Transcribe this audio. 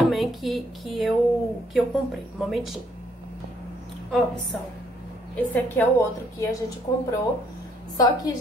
Também que eu comprei. Um momentinho. Ó, pessoal, esse aqui é o outro que a gente comprou. Só que,